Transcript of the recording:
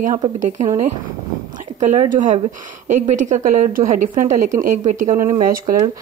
यहाँ पर भी देखें उन्होंने कलर जो है, एक बेटी का कलर जो है डिफरेंट है, लेकिन एक बेटी का उन्होंने मैच कलर।